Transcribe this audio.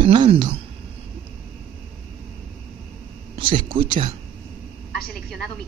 Funcionando. ¿Se escucha? Ha seleccionado.